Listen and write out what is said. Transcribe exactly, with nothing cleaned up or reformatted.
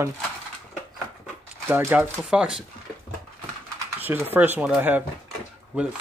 That I got for Foxy. She's the first one I have with it.